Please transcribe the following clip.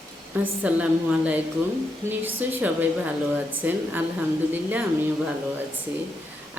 আসসালামু আলাইকুম। নিশ্চয়ই সবাই ভালো আছেন। আলহামদুলিল্লাহ, আমিও ভালো আছি।